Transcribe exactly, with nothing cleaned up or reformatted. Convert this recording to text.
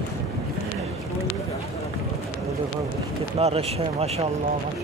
देखो कितना रश है माशाअल्लाह।